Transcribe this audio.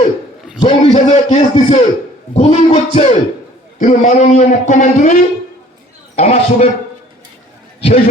জঙ্গি সাজে কেস দিছে, গুলি করছে, কিন্তু মাননীয় মুখ্যমন্ত্রী আমার সাথে সেই।